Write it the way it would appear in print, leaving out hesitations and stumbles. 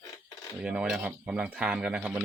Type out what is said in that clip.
ยายน้อยนะครับกำลังทานกันนะครับวัน